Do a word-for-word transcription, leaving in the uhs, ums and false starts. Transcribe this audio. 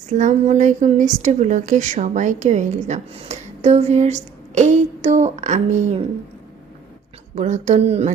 আসসালামু আলাইকুম, মিষ্টি ব্লকে সবাইকে welcome. তো ভিউয়ার্স, এই তো আমি পুরাতন।